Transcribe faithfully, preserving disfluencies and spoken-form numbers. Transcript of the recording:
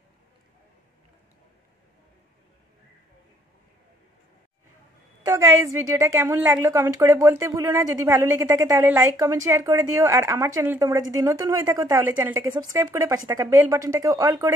তো গাইজ, ভিডিওটা কেমন লাগলো কমেন্ট করে বলতে ভুলো না। যদি ভালো লেগে থাকে তাহলে like, comment, share করে দিও। আর আমার চ্যানেলে তোমরা যদি নতুন হয়ে থাকো তাহলে চ্যানেলটাকে সাবস্ক্রাইব করে পাশে থাকা বেল বাটনটাকেও অল করে।